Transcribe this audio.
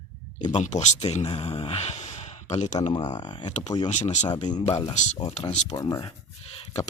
Ibang poste na palitan ng mga, ito po yung sinasabing balas o transformer.